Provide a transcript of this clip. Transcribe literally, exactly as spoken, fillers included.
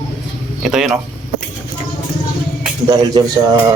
Ito yun, oh. Dahil dyan sa